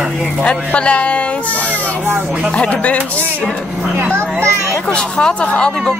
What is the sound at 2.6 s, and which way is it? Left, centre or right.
Speech, left.